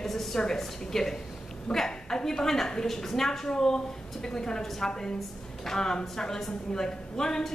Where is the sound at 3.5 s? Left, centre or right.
Centre.